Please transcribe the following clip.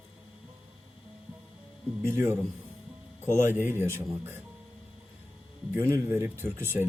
Biliyorum, kolay değil yaşamak. Gönül verip türkü.